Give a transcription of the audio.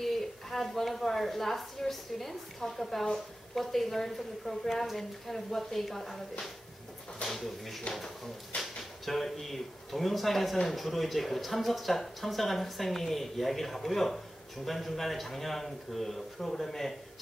We had one of our last year students talk about what they learned from the program and kind of what they got out of it. The visual comment. 저 이 동영상에서는 주로 이제 그 참석한 학생이 이야기를 하고요. 중간중간에 작년 그 프로그램에.